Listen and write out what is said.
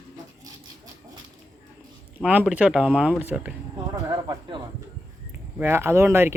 മണം പിടിച്ചോട്ടോ, മണം പിടിച്ചോട്ടെ. അവിടെ വേറെ പട്ടികളാണ്. അതുകൊണ്ടായിരിക്കും.